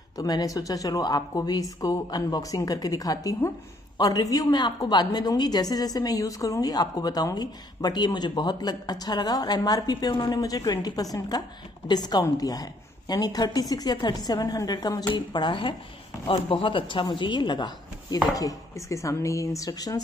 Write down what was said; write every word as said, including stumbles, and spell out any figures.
तो मैंने सोचा चलो आपको भी इसको अनबॉक्सिंग करके दिखाती हूँ और रिव्यू मैं आपको बाद में दूंगी, जैसे जैसे मैं यूज करूंगी आपको बताऊंगी। बट ये मुझे बहुत लग, अच्छा लगा और M R P पे उन्होंने मुझे ट्वेंटी परसेंट का डिस्काउंट दिया है, यानी थर्टी सिक्स या thirty seven hundred का मुझे पड़ा है और बहुत अच्छा मुझे ये लगा। ये देखिए इसके सामने ये इंस्ट्रक्शंस।